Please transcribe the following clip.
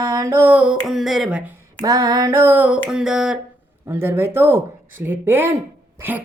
બાંડો ઉંદર ભાઈ, બાંડો ઉંદર. ઉંદરભાઈ તો સ્લેટ પેન ફેંક.